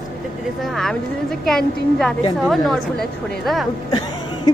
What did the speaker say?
दिँदैछ। हामी दुईजना चाहिँ क्यान्टिन जाँदैछ हो, नर्बुलाई छोडेर।